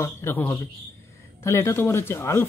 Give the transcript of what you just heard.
এরকম হবে। তাহলে এটা তোমার হচ্ছে আলফা।